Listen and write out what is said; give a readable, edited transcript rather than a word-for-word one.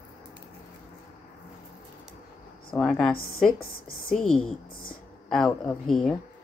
So I got 6 seeds out of here.